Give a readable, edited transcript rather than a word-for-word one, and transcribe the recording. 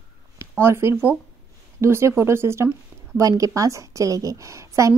और फिर वो दूसरे फोटो सिस्टम 1 के पास चले गए।